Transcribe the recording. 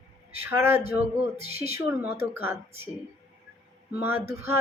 সারা জগৎ শিশুর মতো কাঁদছে। মা দুহাত।